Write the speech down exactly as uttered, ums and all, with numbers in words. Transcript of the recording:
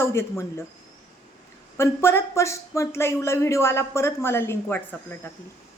जाऊ देत म्हणलं. पण परत पश म्हटलं येऊला व्हिडिओ आला, परत मला लिंक व्हॉट्सअपला टाकली.